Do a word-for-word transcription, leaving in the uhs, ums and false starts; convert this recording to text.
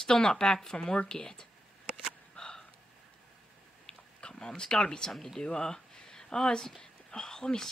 Still not back from work yet. Come on, there's gotta be something to do. Uh, oh, it's, oh let me see.